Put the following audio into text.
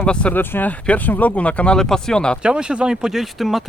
Was serdecznie w pierwszym vlogu na kanale Pasjonat. Chciałbym się z Wami podzielić w tym materiale.